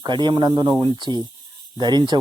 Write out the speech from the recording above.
కడియమునందును ఉంచి ధరించ.